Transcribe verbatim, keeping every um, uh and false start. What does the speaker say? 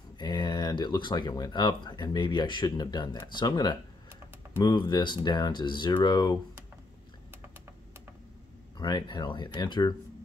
And it looks like it went up, and maybe I shouldn't have done that. So I'm gonna move this down to zero, right? And I'll hit enter.